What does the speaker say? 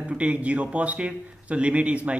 To take 0 positive, so limit is my